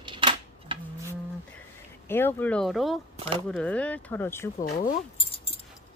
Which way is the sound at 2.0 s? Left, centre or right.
Centre.